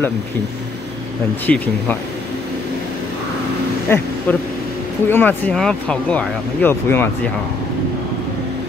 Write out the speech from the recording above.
冷气瓶坏。哎，我的普悠玛自强号跑过来了，又有普悠玛自强号。